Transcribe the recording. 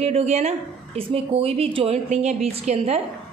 हो गया ना, इसमें कोई भी जॉइंट नहीं है बीच के अंदर।